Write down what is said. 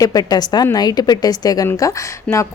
పెట్టేస్తా. నైట్ పెట్టేస్తే కనుక నాకు.